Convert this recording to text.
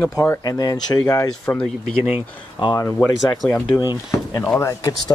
Apart and then show you guys from the beginning on what exactly I'm doing and all that good stuff.